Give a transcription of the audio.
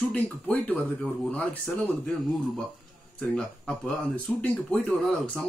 ஷூட்டிங்க்கு போயிட்டு வர்றதுக்கு அவருக்கு ஒரு நாளைக்கு செலவு வந்து 100 ரூபாய், சரிங்களா? அப்ப அந்த ஷூட்டிங்க்கு போயிட்டு வரனால அவருக்கு